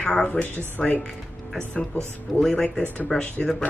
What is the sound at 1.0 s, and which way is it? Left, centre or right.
Music, centre.